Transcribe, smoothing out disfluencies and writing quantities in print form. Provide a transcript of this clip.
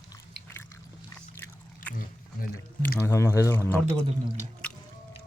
আমি খাব না, খেজুর খাম না। অর্ধেক অর্ধেক নেব।